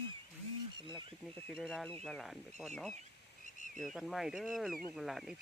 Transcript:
สำหรับคลิปนี้ก็สิได้ลาลูกลาหลานไปก่อนเนาะ เจอกันใหม่เด้อลูกๆหลานๆ